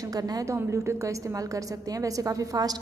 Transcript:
करना है तो हम ब्लूटूथ का इस्तेमाल कर सकते हैं। वैसे काफ़ी फास्ट।